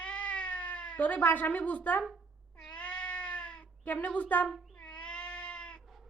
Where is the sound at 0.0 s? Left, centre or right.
Left.